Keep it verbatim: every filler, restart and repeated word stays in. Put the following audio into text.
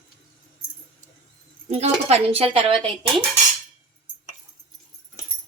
ఇంకా ఒక పది నిమిషాల తర్వాత అయితే.